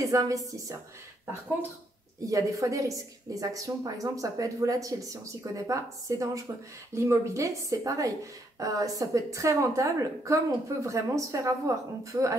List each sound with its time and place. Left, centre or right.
0.0 s a woman's voice: right
2.2 s a woman's voice: right